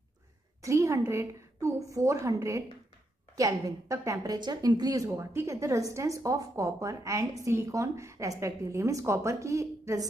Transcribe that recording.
300 to 400 kelvin तक temperature increase होगा, ठीक है। The resistance of copper and silicon respectively, means copper की